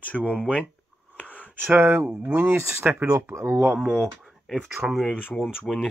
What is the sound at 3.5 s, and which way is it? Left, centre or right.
Speech, right.